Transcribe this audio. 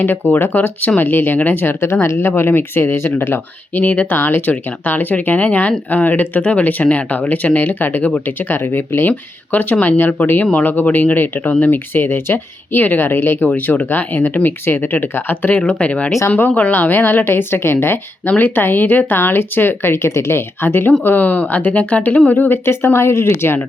അതിന്റെ കൂടെ കുറച്ച് മല്ലിയിലയും കൂടെ ചേർത്തിട്ട് നല്ലപോലെ മിക്സ് ചെയ്ത് വെച്ചിട്ടുണ്ടല്ലോ. ഇനി ഇത് താളിച്ചൊഴിക്കണം. താളിച്ചൊഴിക്കാൻ ഞാൻ എടുത്തത് വെളിച്ചെണ്ണ കേട്ടോ. വെളിച്ചെണ്ണയിൽ കടുക് പൊട്ടിച്ച് കറിവേപ്പിലയും കുറച്ച് മഞ്ഞൾപ്പൊടിയും മുളക് പൊടിയും കൂടെ ഇട്ടിട്ട് ഒന്ന് മിക്സ് ചെയ്ത് വെച്ച് ഈ ഒരു കറിയിലേക്ക് ഒഴിച്ചു കൊടുക്കുക. എന്നിട്ട് മിക്സ് ചെയ്തിട്ട് എടുക്കുക. അത്രയേ ഉള്ളൂ പരിപാടി. സംഭവം കൊള്ളാവേ, നല്ല ടേസ്റ്റൊക്കെ ഉണ്ട്. നമ്മൾ ഈ തൈര് താളിച്ച് കഴിക്കത്തില്ലേ, അതിനെക്കാട്ടിലും ഒരു വ്യത്യസ്തമായൊരു രുചിയാണ്.